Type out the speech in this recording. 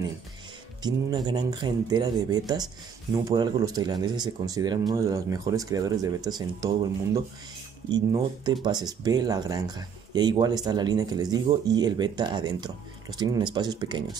Tienen una granja entera de betas. No por algo los tailandeses se consideran uno de los mejores creadores de betas en todo el mundo. Y no te pases, ve la granja. Y ahí igual está la línea que les digo y el beta adentro. Los tienen en espacios pequeños.